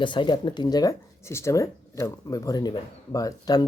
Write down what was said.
সাইডে আপনি তিন জায়গায় সিস্টেমে এটা ভরে নেবেন বা টান।